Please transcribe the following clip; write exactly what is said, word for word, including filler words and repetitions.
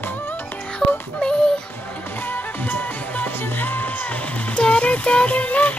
Help me. Da da da da.